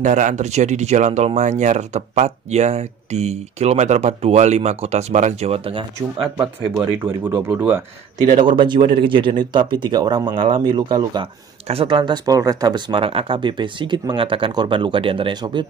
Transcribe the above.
Kendaraan terjadi di Jalan Tol Manyar, tepatnya di kilometer 425 Kota Semarang, Jawa Tengah, Jumat 4 Februari 2022. Tidak ada korban jiwa dari kejadian itu, tapi 3 orang mengalami luka-luka. Kasat Lantas Polrestabes Semarang AKBP Sigit mengatakan korban luka diantaranya sopir